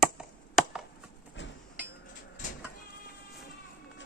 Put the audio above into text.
(no speech)